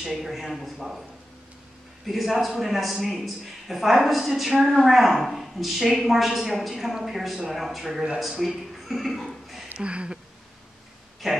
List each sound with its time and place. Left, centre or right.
0.0 s a man's voice: centre
2.0 s a man's voice: centre
9.8 s a sound: right
11.2 s a man's voice: centre